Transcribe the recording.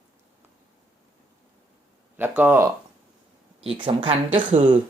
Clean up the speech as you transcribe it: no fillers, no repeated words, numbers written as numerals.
แล้วก็ อีกสำคัญก็คือ